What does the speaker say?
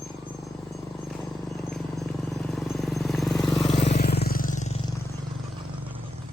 (no speech)